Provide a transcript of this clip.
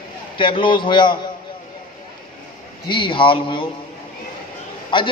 ٽيبلوز هيا، هي حال هيو. اڄ.